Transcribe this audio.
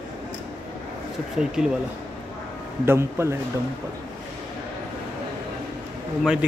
सब साइकिल वाला डंपल है, डंपल। वो मैं।